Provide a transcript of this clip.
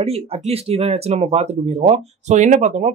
At least இதாச்சும் நம்ம பார்த்துட்டு போயிடுவோம். ஸோ என்ன பார்த்தோம்னா,